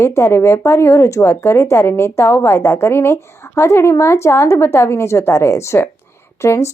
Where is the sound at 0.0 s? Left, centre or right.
Left.